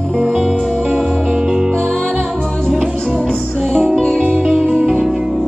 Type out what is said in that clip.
But I want you so sadly.